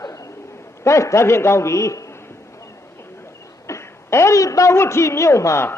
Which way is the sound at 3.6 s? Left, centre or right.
Left.